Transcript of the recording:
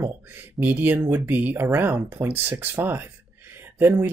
Median would be around 0.65. Then we